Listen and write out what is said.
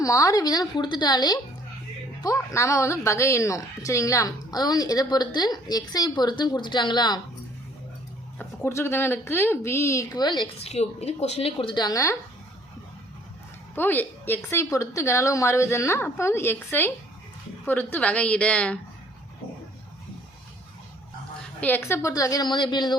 மாறு வீதம் கொடுத்துட்டாலே இப்போது நாம் வந்து வகையிடணும், சரிங்களா? அது வந்து எதை பொறுத்து? எக்ஸை பொறுத்துன்னு கொடுத்துட்டாங்களா? அப்போ கொடுத்துருக்காங்க எனக்கு we equal X cube. இது கொஸ்டின்லேயே கொடுத்துட்டாங்க. இப்போது எக்ஸை பொறுத்து கன அளவு மாறுவதுன்னா, அப்போ வந்து எக்ஸை பொறுத்து வகையிட. இப்போ எக்ஸை பொறுத்து வகையிடும் போது எப்படி எழுதுவோம்?